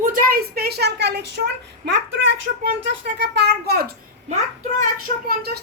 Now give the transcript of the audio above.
পূজা special collection, মাত্র 150 টাকা পার গজ, মাত্র 150।